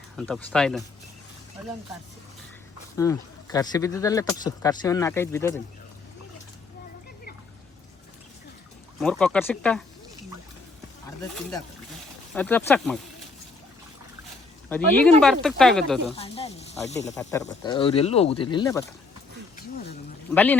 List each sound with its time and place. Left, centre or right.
0.2 s speech: centre
3.0 s speech: centre
9.0 s speech: centre
12.3 s speech: centre
14.7 s speech: centre
16.1 s speech: centre
20.3 s speech: centre